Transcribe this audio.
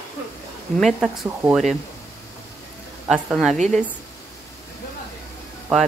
Метаксохори. Остановились.